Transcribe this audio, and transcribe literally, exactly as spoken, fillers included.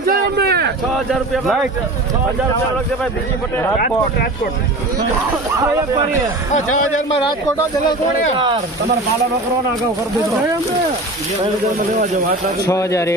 છ હજાર રૂપિયા, છ હજાર રૂપિયા લખજે ભાઈ. બીજી પટે રાજકોટ, રાજકોટ. છ હજાર માં રાજકોટ દલાલ કોણ? તમારે પાલા ન કરવાના, અગાઉ કરી દીધો. લેવા જાવ. છ હજાર.